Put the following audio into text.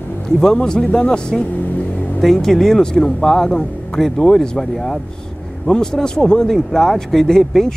E vamos lidando assim. Tem inquilinos que não pagam, credores variados. Vamos transformando em prática e de repente